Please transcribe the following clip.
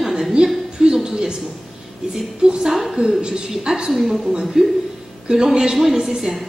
Un avenir plus enthousiasmant. Et c'est pour ça que je suis absolument convaincue que l'engagement est nécessaire.